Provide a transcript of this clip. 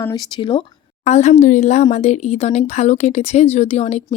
মানুষ ছিল। আলহামদুলিল্লাহ আমাদের ঈদ অনেক ভালো কেটেছে, যদি অনেক।